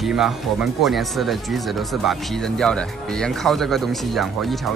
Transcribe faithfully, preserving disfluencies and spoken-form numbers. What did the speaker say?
皮吗？我们过年吃的橘子都是把皮扔掉的，别人靠这个东西养活一条。